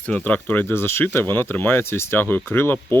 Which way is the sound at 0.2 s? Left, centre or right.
Left.